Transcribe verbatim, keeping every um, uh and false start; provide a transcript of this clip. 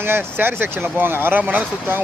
Sorry செக்ஷனில் போவாங்க, அரை மணி நேரம் சுற்றுவாங்க.